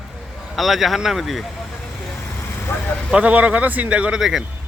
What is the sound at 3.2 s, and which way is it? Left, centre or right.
Speech, right.